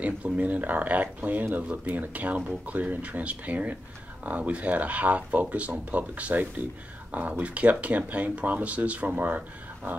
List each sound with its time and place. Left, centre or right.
0.0 s speech: right
9.9 s dog: right